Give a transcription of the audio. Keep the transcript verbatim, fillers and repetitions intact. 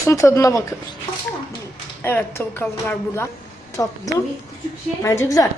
Tadına bakıyoruz. Evet, tavuk var burada. Tattım. Bence güzel.